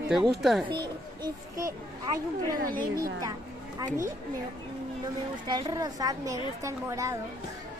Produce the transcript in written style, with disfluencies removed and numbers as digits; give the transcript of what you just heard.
¿Te gusta? Sí, es que hay un problemita. A mí no me gusta el rosa, me gusta el morado.